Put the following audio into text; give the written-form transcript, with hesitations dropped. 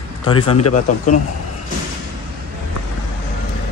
Tarîf em de betal kirin.